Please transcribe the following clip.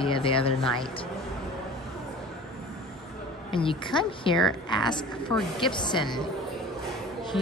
The other night. When you come here, ask for Gibson.